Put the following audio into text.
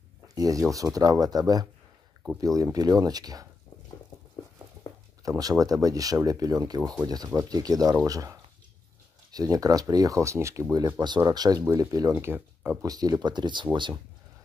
Ездил с утра в АТБ, купил им пеленочки. Потому что в АТБ дешевле пеленки выходят, в аптеке дороже. Сегодня как раз приехал, снижки были, по 46 были пеленки, опустили по 38.